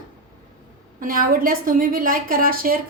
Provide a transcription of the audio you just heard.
आणि आवडल्यास तुम्ही बी लाईक करा, शेअर.